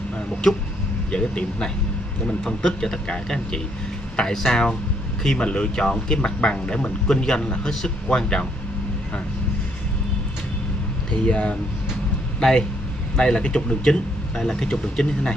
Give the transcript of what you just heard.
một chút về cái tiệm này để mình phân tích cho tất cả các anh chị tại sao khi mà lựa chọn cái mặt bằng để mình kinh doanh là hết sức quan trọng. Thì đây là cái trục đường chính, đây là cái trục đường chính như thế này.